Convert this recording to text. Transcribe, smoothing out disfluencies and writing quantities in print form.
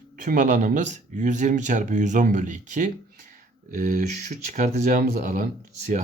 Tüm alanımız 120 çarpı 110 bölü 2. Şu çıkartacağımız alan siyah.